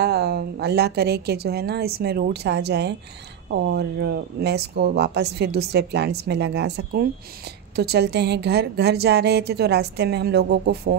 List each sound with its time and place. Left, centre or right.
0.0 s speech: right